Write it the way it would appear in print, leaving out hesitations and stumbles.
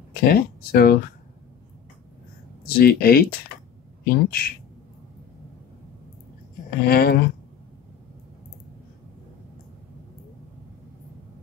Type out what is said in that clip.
Okay, so Z8 inch and.